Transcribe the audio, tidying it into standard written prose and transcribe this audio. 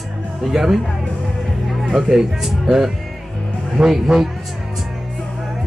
You got me? Okay. Hey, hey.